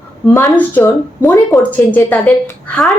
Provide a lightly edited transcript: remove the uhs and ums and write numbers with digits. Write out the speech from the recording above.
মানুষজন মনে করছেন যে তাদের হাড়।